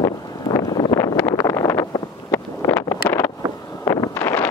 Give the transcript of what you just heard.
(no speech)